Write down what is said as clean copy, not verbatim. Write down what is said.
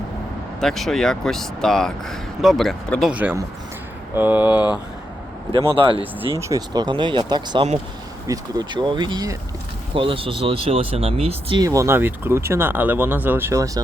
Так що якось так. Добре, продовжуємо. Йдемо далі. З іншої сторони я так само відкручував її. Колесо залишилося на місці, вона відкручена, але вона залишилася.